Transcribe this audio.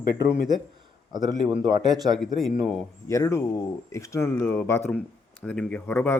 Bedroom ಇದೆ. ಅದರಲ್ಲಿ ಒಂದು ಅಟ್ಯಾಚ್ ಆಗಿದ್ದರೆ ಇನ್ನು ಎರಡು ಎಕ್ಸ್ಟರ್ನಲ್ ಬಾತ್ರೂಮ್, ಅಂದರೆ ನಿಮಗೆ ಹೊರಭಾಗ.